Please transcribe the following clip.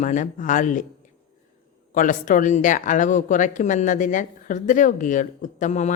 Barley. കൊളസ്ട്രോളിൻ്റെ അളവ് കുറയ്ക്കുമെന്നതിനാൽ ഹൃദ്രോഗികൾ ഉത്തമമാണ്.